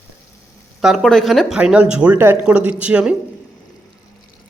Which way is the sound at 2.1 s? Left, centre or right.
Right.